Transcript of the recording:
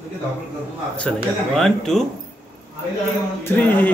चला या, 1 2 3.